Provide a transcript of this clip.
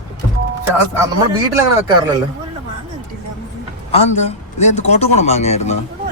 പക്ഷെ നമ്മൾ വീട്ടിലങ്ങനെ വെക്കാറില്ലല്ലോ. എന്താ ഇത്? എന്ത് കോട്ടക്കുണം വാങ്ങിയായിരുന്നോ?